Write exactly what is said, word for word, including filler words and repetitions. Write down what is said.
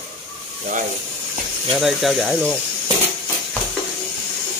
Rồi, ra đây trao giải luôn.